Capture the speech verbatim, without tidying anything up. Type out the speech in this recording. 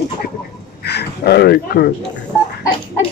All right, cool.